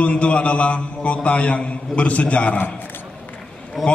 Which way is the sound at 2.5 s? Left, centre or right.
Left.